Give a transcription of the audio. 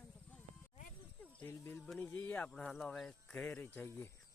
Reel bill બની જઈએ આપણે. હાલો, હવે ઘેરે જઈએ.